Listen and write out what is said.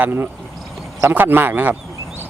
สำคัญมากนะครับ